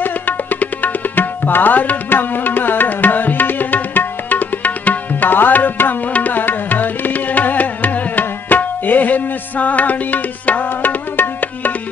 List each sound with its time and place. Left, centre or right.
0.0 s tabla: left
6.1 s music: left